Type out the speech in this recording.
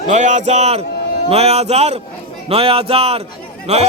9000, 9000, 9000, 9।